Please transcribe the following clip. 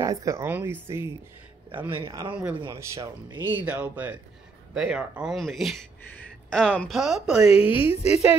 Guys could only see. I mean, I don't really want to show me though, but they are on me. Puppies. It says.